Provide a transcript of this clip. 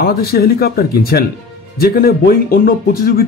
বাংলাদেশে হেলিকপ্টার কিনছেন, যেখানে বোয়িং অন্য প্রতিযোগিতা।